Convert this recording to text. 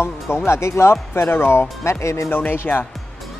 Cũng là cái lớp Federal made in Indonesia.